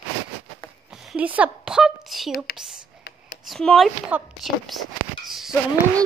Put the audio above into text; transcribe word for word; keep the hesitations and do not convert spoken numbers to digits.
These are pop tubes, small pop tubes. So many.